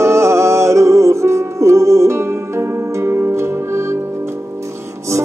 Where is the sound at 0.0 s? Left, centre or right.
Right.